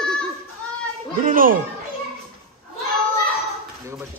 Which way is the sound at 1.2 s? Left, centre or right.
Right.